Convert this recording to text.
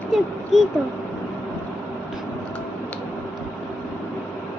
Chiquito.